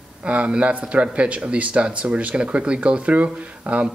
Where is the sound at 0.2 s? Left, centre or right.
Right.